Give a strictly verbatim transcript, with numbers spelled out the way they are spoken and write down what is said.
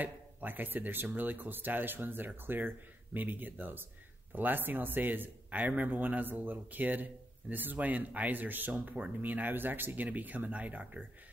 Like I said, there's some really cool stylish ones that are clear. Maybe get those. The last thing I'll say is I remember when I was a little kid, and this is why eyes are so important to me, and I was actually gonna become an eye doctor.